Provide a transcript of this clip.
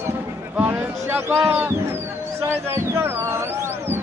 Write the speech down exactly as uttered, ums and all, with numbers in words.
Valencia pas, c'est dégueulasse.